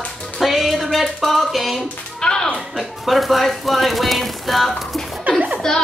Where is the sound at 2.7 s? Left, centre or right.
Centre.